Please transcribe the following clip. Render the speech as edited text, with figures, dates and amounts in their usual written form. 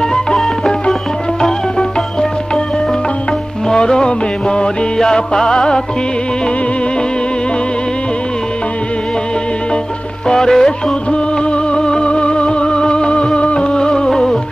মরমে মরিয়া পাখি করে শুধু।